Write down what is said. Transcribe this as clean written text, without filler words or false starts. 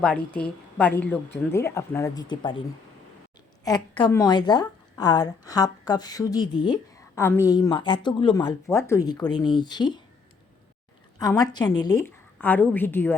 বাড়িতে বাড়ির লোকজনদের আপনারা দিতে পারেন। 1 কাপ ময়দা আর হাফ কাপ সুজি দিয়ে আমি এই এতগুলো মালপোয়া তৈরি করে নিয়েছি। আমার চ্যানেলে আরও ভিডিও।